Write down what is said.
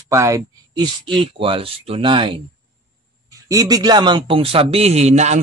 5 is equals to 9. Ibig lamang pong sabihin na ang